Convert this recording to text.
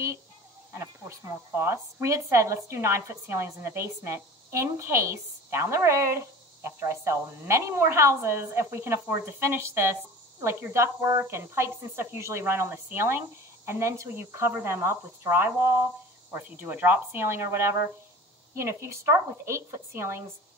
And of course more cost. We had said, let's do 9-foot ceilings in the basement in case down the road, after I sell many more houses, if we can afford to finish this, like your ductwork and pipes and stuff usually run on the ceiling, and then till you cover them up with drywall, or if you do a drop ceiling or whatever, you know, if you start with 8-foot ceilings,